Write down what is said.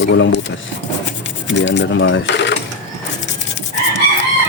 Pag walang butas, hindi andar na maayos.